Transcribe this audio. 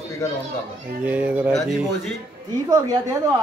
ये ज़रा जी। ठीक हो गया, दे दो।